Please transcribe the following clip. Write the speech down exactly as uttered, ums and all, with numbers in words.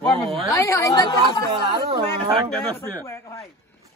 Aí, ainda tá. Queda feia.